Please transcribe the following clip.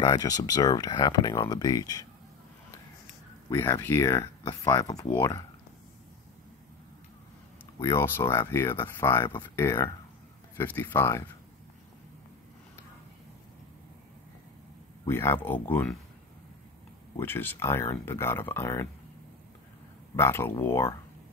I just observed happening on the beach. We have here the five of water. We also have here the five of air, 55. We have Ogun, which is iron, the god of iron, battle, war.